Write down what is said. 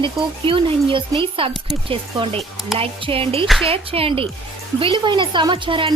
Q9 news ని subscribe చేసుకోండి, like చేయండి, షేర్ చేయండి. విలువైన సమాచారాన్ని.